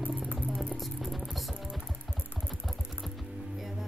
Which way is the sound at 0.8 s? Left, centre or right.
Centre.